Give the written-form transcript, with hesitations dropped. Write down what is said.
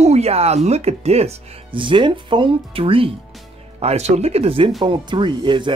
Booyah, look at this. Zenfone 3. All right, so look at the Zenfone 3 is